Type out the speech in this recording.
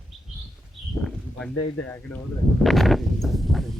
ಬಂಡೆ ಇದೆ, ಆ ಕಡೆ ಹೋದ್ರೆ.